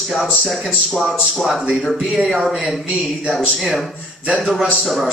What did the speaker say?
Scout, second squad, squad leader, BAR man, me, that was him, then the rest of our